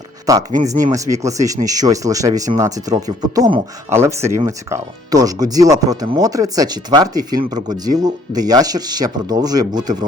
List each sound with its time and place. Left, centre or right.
0.5 s speech: right
0.9 s speech: centre